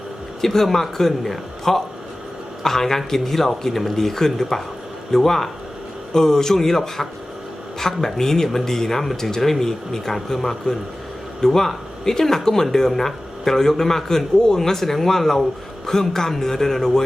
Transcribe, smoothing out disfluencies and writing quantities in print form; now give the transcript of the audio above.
ที่เพิ่มมากขึ้นเนี่ยเพราะ อาหารการกินที่เรากินเนี่ยมันดีขึ้นหรือเปล่า หรือว่า เออช่วงนี้เราพัก พักแบบนี้เนี่ยมันดีนะ มันถึงจะได้มีการเพิ่มมากขึ้น หรือว่าเอ๊ะน้ำหนักก็เหมือนเดิมนะ แต่เรายกได้มากขึ้น โอ้งั้นแสดงว่าเราเพิ่มกล้ามเนื้อด้วยนะเว้ย